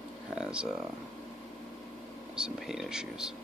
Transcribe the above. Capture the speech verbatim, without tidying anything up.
Has uh, some paint issues.